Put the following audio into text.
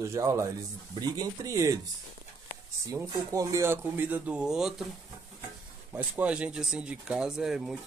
Já, olha lá, eles brigam entre eles. Se um for comer a comida do outro, mas com a gente assim de casa é muito.